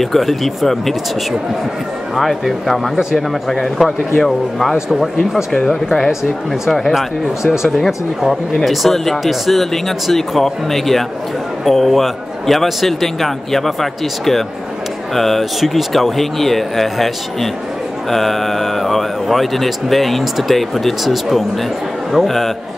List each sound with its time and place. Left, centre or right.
0.0 s a man's voice: centre
2.1 s a man's voice: centre
4.8 s speech: centre
6.7 s a man's voice: centre